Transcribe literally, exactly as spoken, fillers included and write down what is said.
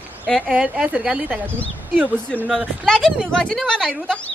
En serikalit age tugul. I opposition inoton. Lakini ikochini wanai Ruto.